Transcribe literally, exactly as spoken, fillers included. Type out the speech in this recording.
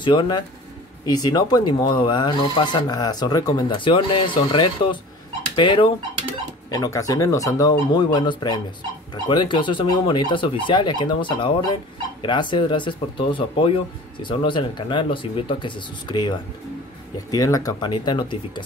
Funciona. Y si no, pues ni modo, ¿verdad? No pasa nada. Son recomendaciones, son retos, pero en ocasiones nos han dado muy buenos premios. Recuerden que yo soy su amigo Moneditas Oficial y aquí andamos a la orden. Gracias, gracias por todo su apoyo. Si son nuevos en el canal, los invito a que se suscriban y activen la campanita de notificación.